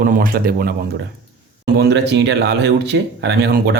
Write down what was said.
কোনো মশলা দেবো না বন্ধুরা। বন্ধুরা, চিংড়িটা লাল হয়ে উঠছে আর আমি এখন গোটা।